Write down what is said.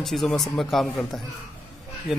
चीज़ों में सब में काम करता है। ये।